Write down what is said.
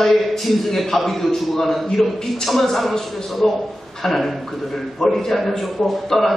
짐승의 밥이 되어 죽어가는 이런 비참한 상황 속에서도 하나님은 그들을 버리지 않으셨고 떠나지.